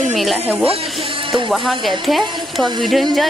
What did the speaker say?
मेला है वो, तो वहाँ गए थे। तो आप वीडियो एंजॉय।